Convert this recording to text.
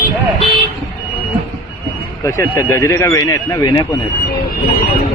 कसे आहेत त्या? गजरे का वेण्या आहेत ना? वेण्या पण आहेत.